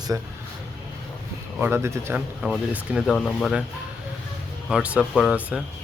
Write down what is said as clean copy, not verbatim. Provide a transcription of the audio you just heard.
Order দিতে চান, আমাদের স্ক্রিনে দেওয়া নাম্বারে হোয়াটসঅ্যাপ করা আছে।